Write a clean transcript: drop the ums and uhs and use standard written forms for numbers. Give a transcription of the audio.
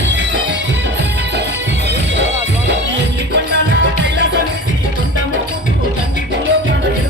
ఎండి కొండల కైలాసమేసి తొండము తండ్రి భూలోకాన.